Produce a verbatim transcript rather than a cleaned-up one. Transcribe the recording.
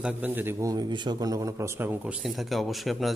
থাকবেন। যদি ভূমি বিষয়ক অন্য কোনো প্রশ্ন এবং কোশ্চেন থাকে, অবশ্যই আপনারা।